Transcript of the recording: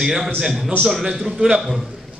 Seguirán presentes, no solo en la estructura, por